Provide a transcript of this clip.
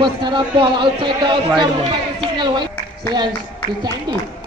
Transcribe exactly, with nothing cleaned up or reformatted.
खराब ball outside the Wide ball. Signal wide. Shreyansh to Sandy.